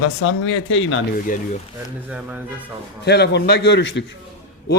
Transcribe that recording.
Samimiyete inanıyor geliyor. Elinize emeğinize sağlık abi. Telefonda görüştük. O